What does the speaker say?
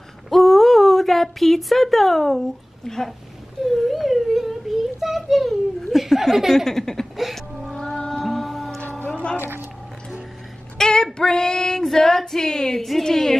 Ooh, that pizza dough. Pizza dough. It brings a tear to tear.